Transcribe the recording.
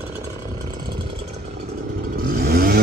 (no speech)